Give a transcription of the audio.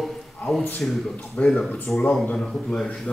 აუცილებლად ყველა ბრძოლა უნდა ნახოთ ლაივში და.